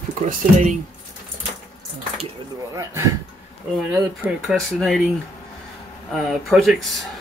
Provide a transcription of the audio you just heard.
Procrastinating. I'll get rid of all that. One of my other procrastinating projects.